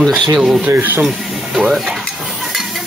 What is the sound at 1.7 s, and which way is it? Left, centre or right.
Speech, centre.